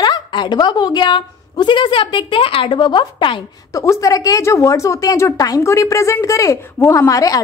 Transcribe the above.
Adverb हो गया। उसी तरह से आप देखते हैं adverb of time, तो उस तरह के जो वर्ड्स होते हैं जो टाइम को रिप्रेजेंट करे वो हमारे।